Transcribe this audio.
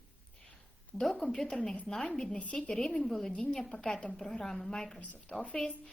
До комп'ютерних знань віднесіть рівень володіння пакетом програми Microsoft Office.